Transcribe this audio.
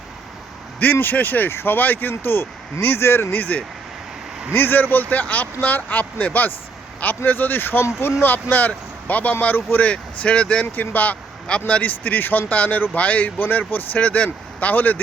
দিন শেষে সবাই কিন্তু নিজের নিজে, নিজের বলতে আপনার আপনি, বাস। আপনি যদি সম্পূর্ণ আপনার বাবা মার উপরে ছেড়ে দেন কিংবা আপনার স্ত্রী সন্তানের ভাই বোনের উপর ছেড়ে দেন, তাহলে।